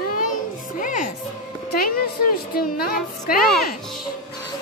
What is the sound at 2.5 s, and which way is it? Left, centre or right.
Speech, left.